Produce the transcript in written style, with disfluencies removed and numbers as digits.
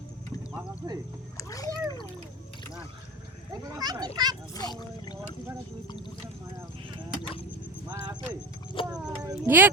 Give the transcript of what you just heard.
গিয়ে।